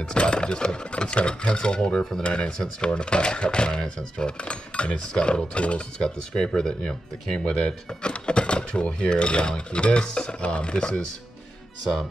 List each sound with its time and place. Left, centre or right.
0.0 s speech: centre